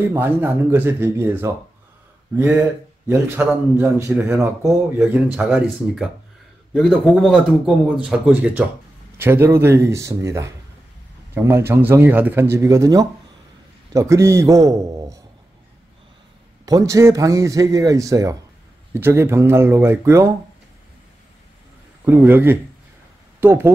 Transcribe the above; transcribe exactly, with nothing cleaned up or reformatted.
많이 나는 것에 대비해서 위에 열 차단 장치를 해놨고 여기는 자갈이 있으니까 여기다 고구마 같은 거 구워 먹어도 잘 구워지겠죠. 제대로 되어 있습니다. 정말 정성이 가득한 집이거든요. 자, 그리고 본체에 방이 세 개가 있어요. 이쪽에 벽난로가 있고요. 그리고 여기 또